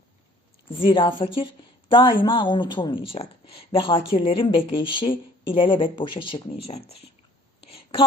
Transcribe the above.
Zira fakir daima unutulmayacak ve hakirlerin bekleyişi ilelebet boşa çıkmayacaktır.